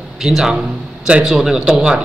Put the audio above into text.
平常在做那个动画。